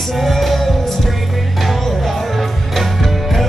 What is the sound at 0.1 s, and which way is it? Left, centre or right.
Music, centre.